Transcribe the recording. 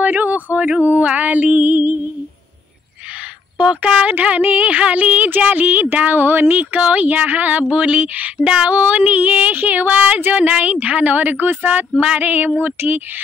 সৰু সৰু আলি। পকা ধানে হালি জালি দাৱনী কয়া বুলি, দাৱনীয়ে সেৱা জনাই ধানৰ গোচত মাৰে মুঠি।